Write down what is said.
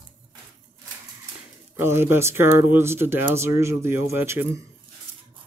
Probably the best card was the Dazzlers of the Ovechkin.